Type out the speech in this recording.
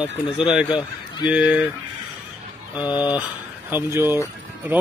आपको नज़र आएगा। ये हम जो।